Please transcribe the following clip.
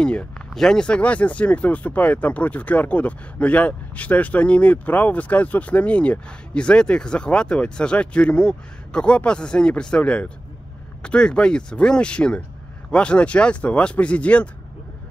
Я не согласен с теми, кто выступает там против QR-кодов, но я считаю, что они имеют право высказывать собственное мнение. И за это их захватывать, сажать в тюрьму. Какую опасность они представляют? Кто их боится? Вы, мужчины? Ваше начальство? Ваш президент?